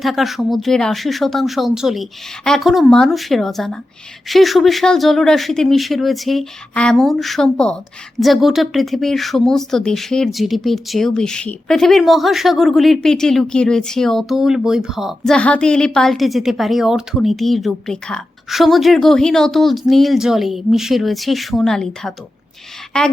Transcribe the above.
থাকা সমুদ্রের 80% অঞ্চলে এখনও মানুষের অজানা। সেই সুবিশাল জলরাশিতে মিশে রয়েছে এমন সম্পদ যা গোটা পৃথিবীর সমস্ত দেশের জিডিপির চেয়েও বেশি। পৃথিবীর মহাসাগরগুলির পেটে লুকিয়ে রয়েছে অতুল বৈভব, যা হাতে এলে পাল্টে যেতে পারে অর্থনীতির রূপরেখা। সমুদ্রের গহীন অতল নীল জলে মিশে রয়েছে সোনালী ধাতু।